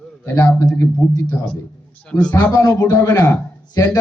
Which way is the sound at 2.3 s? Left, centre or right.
Left.